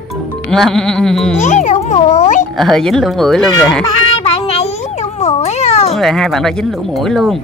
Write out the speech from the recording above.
Dính lỗ mũi. Dính lỗ mũi luôn rồi hả? Hai bạn này dính lỗ mũi luôn. Đúng rồi, hai bạn đó dính lỗ mũi luôn.